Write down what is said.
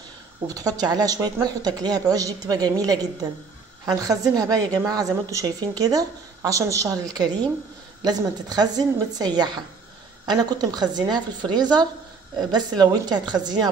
وبتحطي عليها شوية ملح وتاكليها بعيش، دي بتبقى جميلة جدا. هنخزنها بقى يا جماعة زي ما أنتم شايفين كده عشان الشهر الكريم لازم تتخزن متسيحه. أنا كنت مخزناها في الفريزر، بس لو انت هتخزنيها.